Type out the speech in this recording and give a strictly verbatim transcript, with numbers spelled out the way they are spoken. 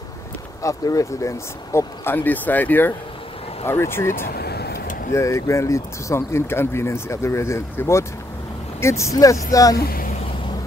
Of the residents up on this side here, a retreat. Yeah, it going to lead to some inconvenience of the residents, but it's less than.